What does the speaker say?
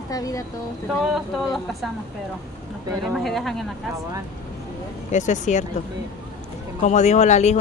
Esta vida todos tenemos Todos pasamos, pero los problemas se dejan en la casa. Eso es cierto. Como dijo la Liz.